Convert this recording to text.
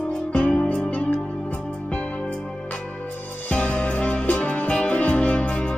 (no speech)